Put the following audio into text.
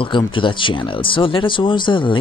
Welcome to the channel. So let us watch the